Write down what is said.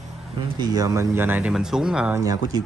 Thì giờ này thì mình xuống nhà của chị.